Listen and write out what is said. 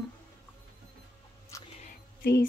These